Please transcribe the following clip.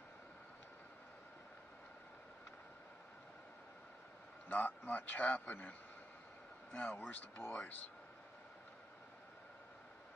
Not much happening. Now, where's the boys?